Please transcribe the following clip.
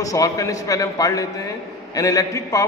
Solve करने से पहले हम पढ़ लेते हैं। An electric power.